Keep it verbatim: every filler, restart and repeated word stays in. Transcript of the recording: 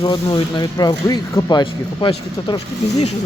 Одну на відправку і копачки. Копачки то трошки пізніше.